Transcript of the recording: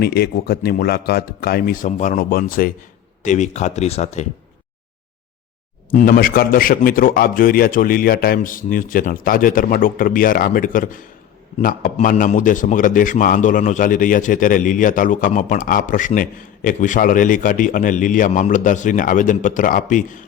એક વખતની મુલાકાત કાયમી સંભારણો બનશે તેવી ખાતરી સાથે. નમસ્કાર દર્શક મિત્રો, આપ જોઈ રહ્યા છો લીલિયા times news channel. તાજેતરમાં ડૉક્ટર BR આંબેડકરના અપમાનના મુદ્દે સમગ્ર દેશમાં આંદોલનો ચાલી રહ્યા છે, ત્યારે લીલિયા તાલુકામાં પણ આ પ્રશ્ને એક વિશાળ રેલી કાઢી અને લીલિયા મામલતદારશ્રીને આવેદનપત્ર આપી.